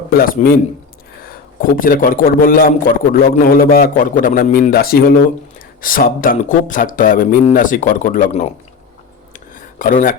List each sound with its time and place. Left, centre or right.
0.1 s a man's voice: left
1.7 s a man's voice: left
9.3 s a sound: left